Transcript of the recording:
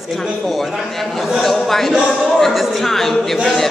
Come forth. That is so vital at this time that we're living.